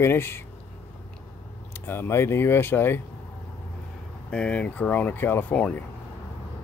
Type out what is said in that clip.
Finish, made in the USA in Corona, California.